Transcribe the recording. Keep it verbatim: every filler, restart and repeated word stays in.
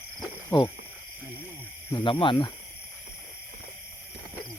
Oh. Ano naman.